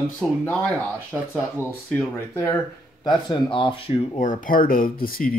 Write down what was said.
So NIOSH, that's that little seal right there. That's an offshoot or a part of the CDC.